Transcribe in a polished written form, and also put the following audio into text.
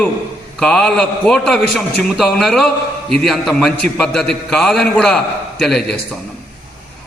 కాలకోట విషం చిమ్ముతా ఉన్నారు. ఇది అంత మంచి పద్ధతి కాదని కూడా తెలియజేస్తున్నాం.